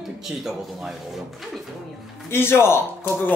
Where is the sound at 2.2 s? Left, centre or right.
Left.